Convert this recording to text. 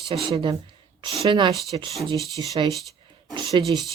7, 13, 36, 30.